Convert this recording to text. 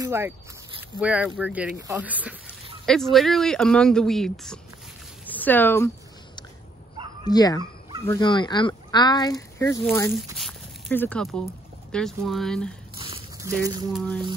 Like where we're getting all this stuff. It's literally among the weeds. So yeah, we're going. Here's one. Here's a couple. There's one. There's one.